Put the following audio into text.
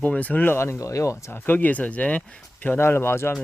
보면서 흘러가는 거예요. 자, 거기에서 이제 변화를 마주하면서.